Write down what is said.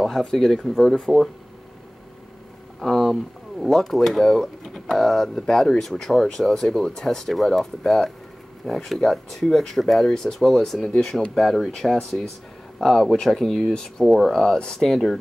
I'll have to get a converter for. Luckily though, the batteries were charged, so I was able to test it right off the bat. I actually got two extra batteries as well as an additional battery chassis, which I can use for standard.